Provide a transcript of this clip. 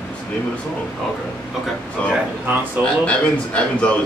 It's the name of the song. Okay. Okay. So, Okay. Han Solo? Evans always.